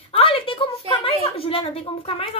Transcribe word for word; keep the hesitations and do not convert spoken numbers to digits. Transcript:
Olha, tem como ficar mais alto. Juliana, tem como ficar mais